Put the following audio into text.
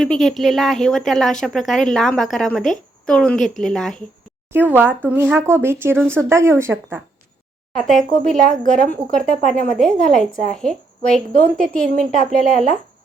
मी घेतलेला आहे व त्याला अशा प्रकारे लांब आकारामध्ये तोडून घेतलेला आहे किंवा तुम्ही हा कोबी चिरूनसुद्धा घेऊ शकता. आता या कोबीला गरम उकळत्या पाण्यामध्ये घालायचं आहे व एक 2 ते 3 मिनटं आपल्याला याला.